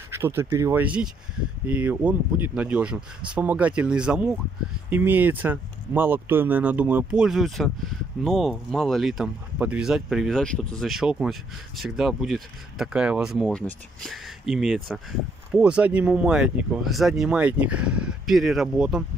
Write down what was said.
Что-то перевозить, и он будет надежен. Вспомогательный замок имеется. Мало кто им, наверное, думаю, пользуется, но мало ли там подвязать, привязать, что-то защелкнуть, всегда будет такая возможность имеется. По заднему маятнику. Задний маятник переработан.